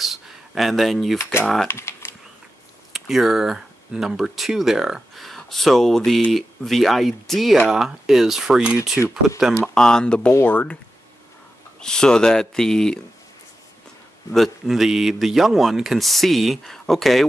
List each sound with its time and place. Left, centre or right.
0.0 s a sound: centre
1.3 s speech: left
1.7 s typing: left
2.9 s speech: centre
9.8 s speech: centre
11.8 s speech: centre
14.3 s speech: centre